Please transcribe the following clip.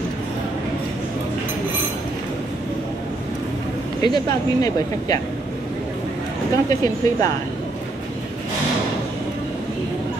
伊这肉筋的袂较食，感觉先腿肉的。